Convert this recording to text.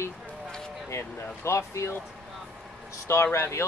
In Garfield, Star Ravioli.